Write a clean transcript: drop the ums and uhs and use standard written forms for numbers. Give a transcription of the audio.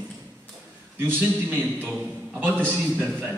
Di un sentimento, a volte sì imperfetto.